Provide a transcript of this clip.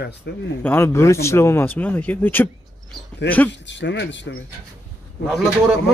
Ya'ni bo'ri tishlab olmasmi aka? Chip. Chip. Tishlamaydi, tishlamaydi. Laboratoriya.